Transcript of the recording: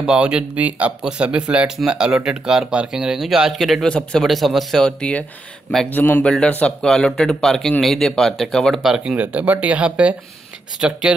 बावजूद भी आपको सभी फ्लैट्स में allotted car parking रहेंगी, जो आज के डेट में सबसे बड़ी समस्या होती है। मैक्सिमम बिल्डर्स आपको अलॉटेड पार्किंग नहीं दे पाते, कवर्ड पार्किंग देते हैं। बट यहाँ पे स्ट्रक्चर।